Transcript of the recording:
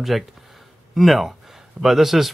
No. But this is